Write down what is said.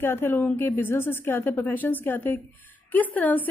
क्या थे लोगों के, बिजनेसेस क्या थे, प्रोफेशंस क्या थे, किस तरह से।